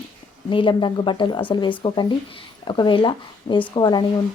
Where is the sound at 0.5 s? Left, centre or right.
Centre.